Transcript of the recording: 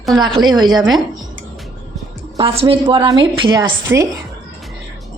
রাখলেই হয়ে যাবে। 5 মিনিট পর আমি ফিরে আসছি।